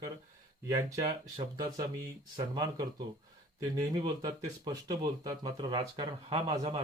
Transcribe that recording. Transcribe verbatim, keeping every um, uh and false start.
यांच्या शब्दाचा मी सन्मान करतो. ते नेहमी बोलतात, ते स्पष्ट बोलतात, मात्र राजकारण हा माझा मार्ग.